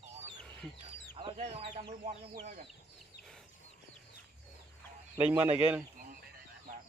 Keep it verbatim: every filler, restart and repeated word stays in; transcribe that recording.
ឥឡូវចេះបងឯងចាំមើលមាន់ខ្ញុំមួយហើយចឹង លេងមាន់អីគេហ្នឹង? បាទ។